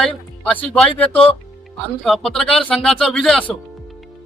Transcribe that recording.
जाईल अशी ग्वाही देतो. पत्रकार संघाचा विजय असो.